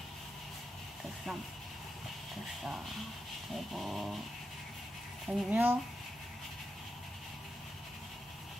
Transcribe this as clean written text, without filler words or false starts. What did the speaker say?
103, 104, 대보, 106.